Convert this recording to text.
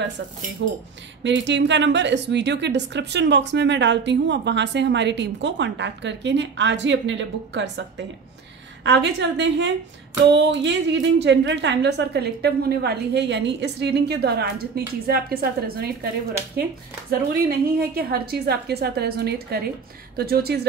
कर सकते हो। मेरी टीम का नंबर इस वीडियो के डिस्क्रिप्शन बॉक्स में मैं डालती हूँ, आप वहां से हमारी टीम को कांटेक्ट करके इन्हें आज ही अपने लिए बुक कर सकते हैं। आगे चलते हैं। तो ये reading general, timeless और कलेक्टिव होने वाली है, यानी इस रीडिंग के दौरान जितनी चीज़ें आपके साथ रेजोनेट करें वो रखें। ज़रूरी नहीं है कि हर चीज़ आपके साथ रेजोनेट करे, तो जो चीज़